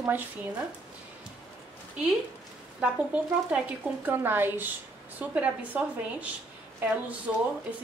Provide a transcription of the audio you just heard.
Mais fina. E da Pompom Protec com canais super absorventes, ela usou esse